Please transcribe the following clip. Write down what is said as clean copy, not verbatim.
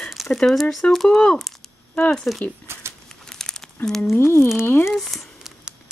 But those are so cool. Oh, so cute. And then these.